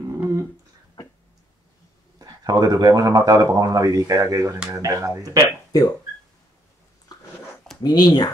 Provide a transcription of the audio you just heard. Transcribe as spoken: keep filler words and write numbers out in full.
Salvo que truquemos el marcador, le pongamos una vidica ya que digo sin que se entere nadie. Te pego. Pego. Mi niña.